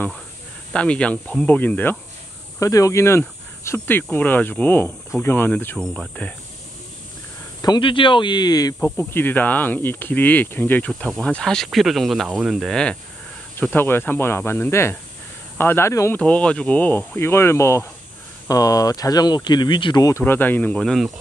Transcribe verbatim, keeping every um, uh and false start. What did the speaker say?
땀이 그냥 범벅인데요. 그래도 여기는 숲도 있고 그래가지고 구경하는데 좋은 것 같아. 경주 지역 이 벚꽃길이랑 이 길이 굉장히 좋다고 한 사십 킬로미터 정도 나오는데 좋다고 해서 한번 와봤는데, 아, 날이 너무 더워가지고 이걸 뭐, 어, 자전거 길 위주로 돌아다니는 거는.